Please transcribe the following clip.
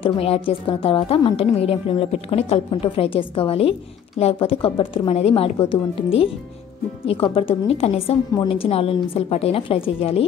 తురుము యాడ్ చేసుకున్న తర్వాత మంటని మీడియం ఫ్లేమ్లో పెట్టుకుని కలుపుకుంటూ ఫ్రై చేసుకోవాలి. లేకపోతే కొబ్బరి తురుము అనేది మాడిపోతూ ఉంటుంది. ఈ కొబ్బరి తురుముని కనీసం 3 నుంచి 4 నిమిషాల పాటు అయినా ఫ్రై చేయాలి.